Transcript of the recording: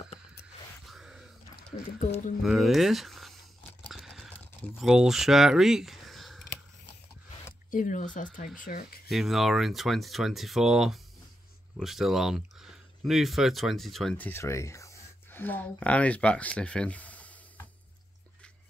With the golden There he is. Gold Shark Reek. Even though it says Tiger Shark. Even though we're in 2024, we're still on new for 2023. Lol. And he's back sniffing.